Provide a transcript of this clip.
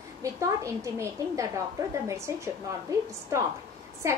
Without intimating the doctor, the medicine should not be stopped.